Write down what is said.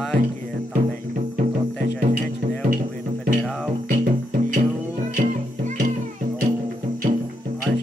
Que também protege a gente, né? O governo federal e a